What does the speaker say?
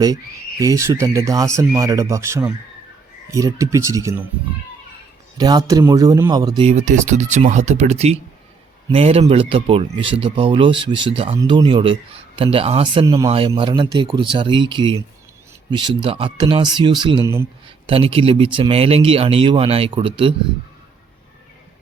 യേശു തന്റെ ദാസന്മാരുടെ ഭക്ഷണം ഇരട്ടിപ്പിച്ചിരിക്കുന്നു. രാത്രി മുഴുവനും അവർ ദൈവത്തെ സ്തുതിച്ച് മഹത്വപ്പെടുത്തി. നേരം വെളുത്തപ്പോൾ വിശുദ്ധ പൗലോസ് വിശുദ്ധ അന്തോണിയോട് തന്റെ ആസന്നമായ മരണത്തെക്കുറിച്ച് അറിയിക്കുകയും വിശുദ്ധ അത്തനാസിയൂസിൽ നിന്നും തനിക്ക് ലഭിച്ച മേലങ്കി അണിയുവാനായി കൊടുത്ത്.